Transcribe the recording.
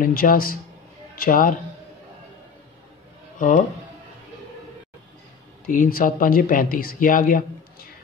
49 4 और 3 7 5 35, ये आ गया।